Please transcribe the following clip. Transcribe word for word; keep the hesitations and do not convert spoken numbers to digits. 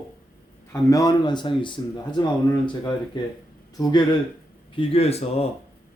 단명하는 관상이 있습니다. 하지만 오늘은 제가 이렇게 두 개를 비교해서.